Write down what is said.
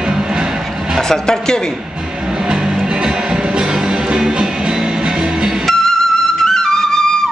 A saltar, Kevin.